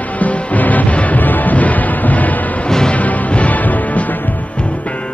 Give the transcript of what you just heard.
(no speech)